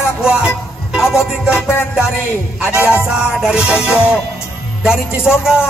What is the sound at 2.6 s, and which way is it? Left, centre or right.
Music, right.